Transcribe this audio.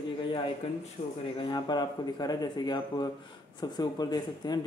ये icon show करेगा। यहाँ पर आपको दिखा रहा है, जैसे कि आप सबसे ऊपर देख सकते हैं।